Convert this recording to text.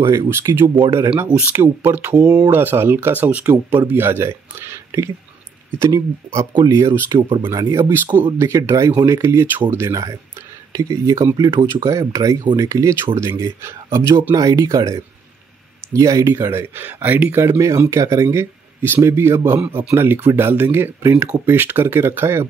है उसकी जो बॉर्डर है ना उसके ऊपर थोड़ा सा हल्का सा उसके ऊपर भी आ जाए, ठीक है। इतनी आपको लेयर उसके ऊपर बनानी है। अब इसको देखिए ड्राई होने के लिए छोड़ देना है, ठीक है। ये कंप्लीट हो चुका है, अब ड्राई होने के लिए छोड़ देंगे। अब जो अपना आईडी कार्ड है, ये आईडी कार्ड है, आईडी कार्ड में हम क्या करेंगे, इसमें भी अब हम अपना लिक्विड डाल देंगे। प्रिंट को पेस्ट करके रखा है, अब।